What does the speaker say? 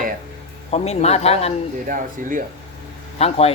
ຄອມເມັນມາທາງອັນ เจ๊ดาวสิเลือก ทางข่อย